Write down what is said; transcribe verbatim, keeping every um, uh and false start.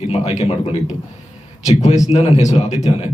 ಇದು ಆಯ್ಕೆ ಮಾಡ್ಕೊಂಡಿದ್ದು. ಚಿಕ್ಕ ವಯಸ್ಸಿಂದ ನನ್ನ ಹೆಸರು ಆದಿತ್ಯನೇ.